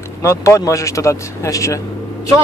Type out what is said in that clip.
No poď, môžeš to dať ešte. Čo?